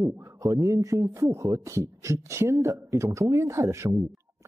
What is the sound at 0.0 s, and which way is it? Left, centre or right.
Speech, right.